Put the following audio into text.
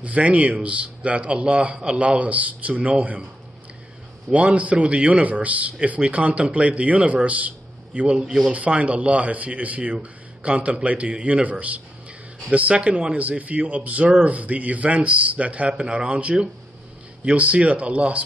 Venues that Allah allows us to know Him. One, through the universe. If we contemplate the universe, you will find Allah if you contemplate the universe. The second one is if you observe the events that happen around you, you'll see that Allah.